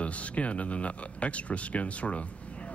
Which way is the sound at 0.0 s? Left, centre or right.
Left.